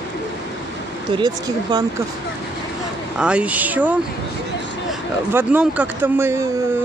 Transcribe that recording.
Турецких банков. А еще в одном как-то мы.